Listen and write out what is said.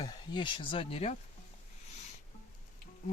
Є ще задній ряд.